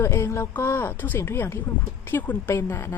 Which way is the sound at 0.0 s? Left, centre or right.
Left.